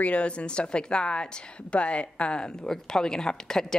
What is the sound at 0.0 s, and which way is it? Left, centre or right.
A woman's voice, left.